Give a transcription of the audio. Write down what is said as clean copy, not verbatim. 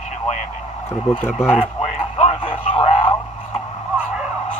Landing. Gotta work that body. Halfway through this round.